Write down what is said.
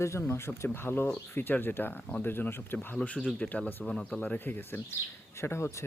আমাদের জন্য সবচেয়ে ভালো ফিচার যেটা, আমাদের জন্য সবচেয়ে ভালো সুযোগ যেটা আল্লাহ সুবহানাহু ওয়া তাআলা রেখে গেছেন, সেটা হচ্ছে।